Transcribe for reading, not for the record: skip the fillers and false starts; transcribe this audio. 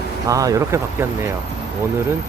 아, 이렇게 바뀌었네요. 오늘은.